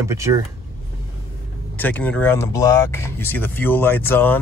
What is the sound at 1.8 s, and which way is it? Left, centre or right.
Speech, centre.